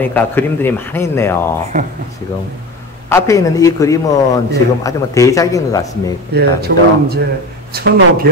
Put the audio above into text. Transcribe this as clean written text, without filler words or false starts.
그러니까 그림들이 많이 있네요. 지금 앞에 있는 이 그림은 지금 아주 뭐 대작인 것 같습니다. 예, 저건 이제 천호.